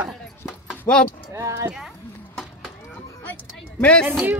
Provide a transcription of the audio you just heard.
Wow. Miss.